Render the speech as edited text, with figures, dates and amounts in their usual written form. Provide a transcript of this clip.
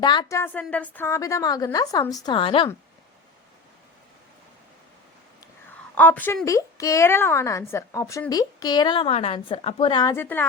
Data centre സ്ഥാപിതമാകുന്ന സംസ്ഥാനം? Option D കേരളമാണ് answer. Option D കേരളമാണ് ആൻസർ. അപ്പോൾ രാജ്യത്തിൽ